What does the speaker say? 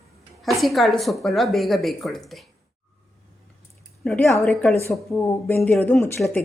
ಹಸಿ ಕಾಳು ಸೊಪ್ಪಲ್ವ, ಬೇಗ ಬೇಯ್ಕೊಳ್ಳುತ್ತೆ. ನೋಡಿ, ಅವರೆಕಾಳು ಸೊಪ್ಪು ಬೆಂದಿರೋದು ಮುಚ್ಚಳ.